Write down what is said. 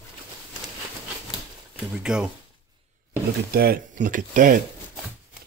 Here we go. Look at that. Look at that.